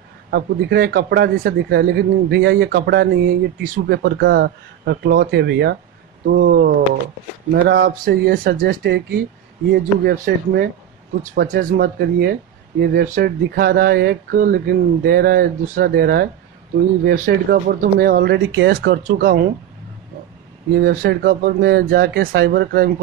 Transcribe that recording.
आपको दिख रहा है कपड़ा जैसा दिख रहा है, लेकिन भैया ये कपड़ा नहीं है, ये टिश्यू पेपर का क्लॉथ है भैया। तो मेरा आपसे ये सजेस्ट है कि ये जो वेबसाइट में कुछ परचेज मत करिए। ये वेबसाइट दिखा रहा है एक, लेकिन दे रहा है दूसरा दे रहा है। तो ये वेबसाइट का ऊपर तो मैं ऑलरेडी केस कर चुका हूँ। ये वेबसाइट का ऊपर मैं जाके साइबर क्राइम।